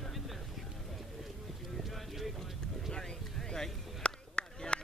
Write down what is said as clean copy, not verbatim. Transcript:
All right.